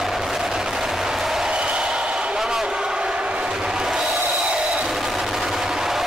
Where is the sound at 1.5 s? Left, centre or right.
Right.